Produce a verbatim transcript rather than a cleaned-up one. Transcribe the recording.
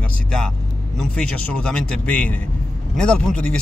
Università non fece assolutamente bene, né dal punto di vista